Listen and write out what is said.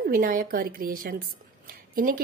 Vinayak Aari creations. இன்னைக்கு